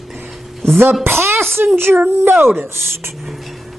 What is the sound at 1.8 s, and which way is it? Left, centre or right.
Speech, right.